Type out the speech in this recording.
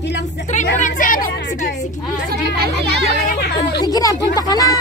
Try mo rin si ano. Sige, sige. Sige na, punta ka na.